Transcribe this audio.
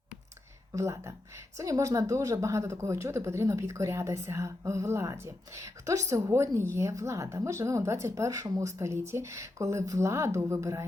Влада. Сьогодні можна дуже багато такого чути, потрібно підкорятися владі. Хто ж сьогодні є влада? Ми живемо в 21 столітті, коли владу вибирає.